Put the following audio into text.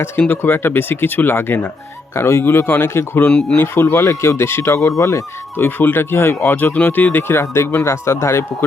গাছ কিন্তু খুব একটা বেশি কিছু লাগে না, কারণ ওইগুলোকে অনেকে ঘুরনি ফুল বলে, কেউ দেশি টগর বলে। তো ওই ফুলটা কী হয়, অযত্নতেই দেখবেন রাস্তার ধারে পুকুর।